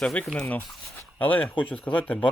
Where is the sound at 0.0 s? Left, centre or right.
Left.